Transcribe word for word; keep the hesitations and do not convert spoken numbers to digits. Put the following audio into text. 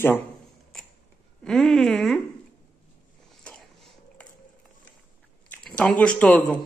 Hum, tão gostoso.